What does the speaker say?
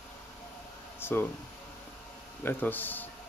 So let us.